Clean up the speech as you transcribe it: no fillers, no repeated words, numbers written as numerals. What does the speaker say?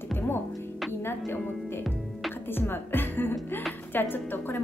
ててもいいなって思って買ってしまう。じゃあちょっとこれ。